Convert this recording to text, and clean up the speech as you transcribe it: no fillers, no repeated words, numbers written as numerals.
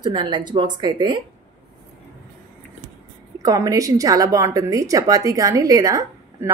Lunch బాక్స్కి అయితే combination చాలా బాగుంటుంది. చపాతీ కానీ లేదా.